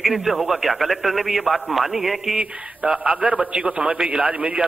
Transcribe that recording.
लेकिन इससे होगा क्या? कलेक्टर ने भी ये बात मानी है कि अगर बच्ची को समय पे इलाज मिल जाता।